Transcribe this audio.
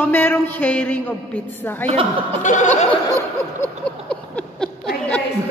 Merong sharing of pizza. Ayan. Hi guys.